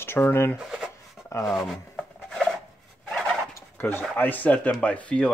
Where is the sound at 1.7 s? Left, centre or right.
Centre.